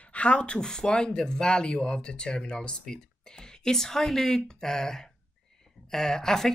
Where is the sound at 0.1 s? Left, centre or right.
Left.